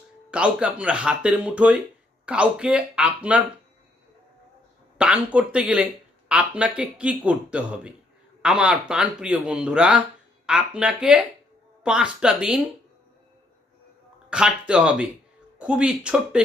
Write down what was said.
কাউকে আপনার হাতের মুঠোয়, কাউকে আপনার টান করতে গেলে আপনাকে কি করতে হবে? আমার প্রাণপ্রিয় বন্ধুরা, আপনাকে 5টা দিন খাটতে হবে। খুবই ছোট্ট।